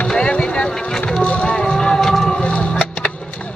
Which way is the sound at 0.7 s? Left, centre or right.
Centre.